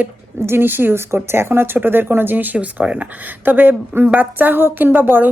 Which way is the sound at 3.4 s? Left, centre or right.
Right.